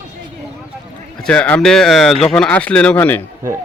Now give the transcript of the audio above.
আচ্ছা, আপনি যখন আসলেন ওখানে, হ্যাঁ।